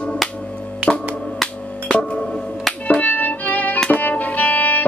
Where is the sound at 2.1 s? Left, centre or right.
Centre.